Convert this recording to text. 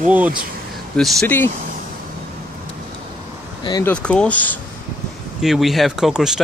Towards the city, and of course here we have Kogarah